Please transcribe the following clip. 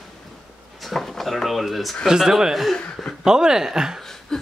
I don't know what it is. Just open it. Open it.